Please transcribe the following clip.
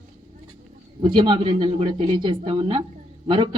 ఉద్యమాభినందనలు కూడా తెలియజేస్తా ఉన్నా. మరొక.